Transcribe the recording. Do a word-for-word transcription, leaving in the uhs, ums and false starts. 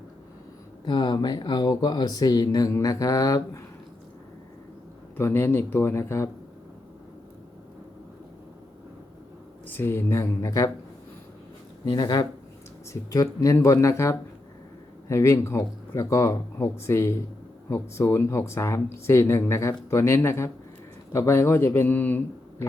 ถ้าไม่เอาก็เอาสี่หนึ่งนะครับ ตัวเน้นอีกตัวนะครับ สี่หนึ่งนะครับ นี่นะครับสิบชุดเน้นบนนะครับ ให้วิ่งหกแล้วก็หกสี่ หกศูนย์ หกสาม สี่หนึ่งนะครับ ตัวเน้นนะครับ ต่อไปก็จะเป็น